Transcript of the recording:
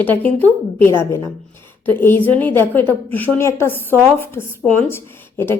সেটা কিন্তু বেরাবে না। তো এই জন্যই দেখো এটা ভীষণই একটা সফট স্পঞ্জ, এটা।